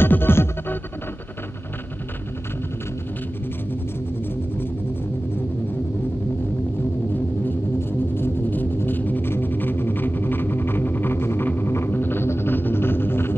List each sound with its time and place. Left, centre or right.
0.0 s music: left
8.1 s music: left